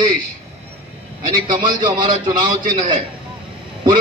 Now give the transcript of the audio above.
यानी कमल जो हमारा चुनाव चिन्ह है, पूरे।